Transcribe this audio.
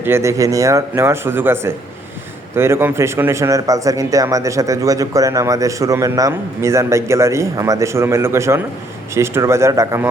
দেখে নেওয়ার সুযোগ আছে। তো এরকম ফ্রেশ কন্ডিশনের পালসার কিনতে আমাদের সাথে যোগাযোগ করেন। আমাদের শোরুমের নাম মিজান বাইক গ্যালারি। আমাদের শোরুমের লোকেশন শিষ্টর বাজার, ঢাকা।